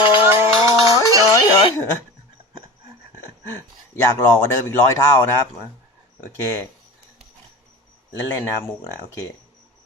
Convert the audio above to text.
ยโอ้ยโอ้ยอยากหล่อกว่าเดิมอีก100เท่านะครับ โอเค เล่นๆนะครับมุกนะ โอเค